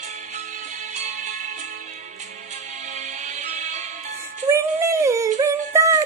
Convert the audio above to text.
விண்ணில்.